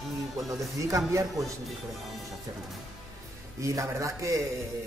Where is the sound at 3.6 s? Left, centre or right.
Right.